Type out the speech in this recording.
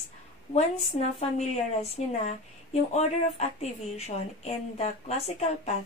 Once na familiarize nyo na yung order of activation in the classical pathway,